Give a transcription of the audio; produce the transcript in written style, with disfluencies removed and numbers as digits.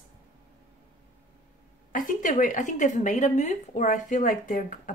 I think they've made a move, or I feel like they're